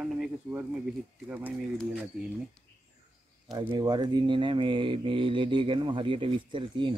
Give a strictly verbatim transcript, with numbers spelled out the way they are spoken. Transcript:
මේක සුවර්ම බෙහෙත් ටිකමයි මේක ලියලා තියෙන්නේ. ආයි මේ වරදින්නේ නෑ, මේ මේ ලෙඩේ ගැනම හරියට විස්තර තියෙනවා.